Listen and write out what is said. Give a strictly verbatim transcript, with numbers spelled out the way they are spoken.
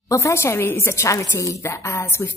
Well, FareShare is a charity that, as we've